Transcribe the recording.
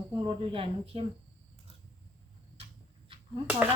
ปรุงรสอยู่ใหญ่มันเข้ม พอแล้ว